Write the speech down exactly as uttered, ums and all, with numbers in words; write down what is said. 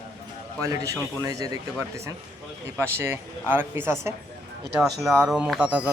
Quality সম্পূর্ণ, এই যে দেখতে পারতেছেন। এই পাশে আর এক পিস আছে, এটা আসলে আরও মোটা তাজা।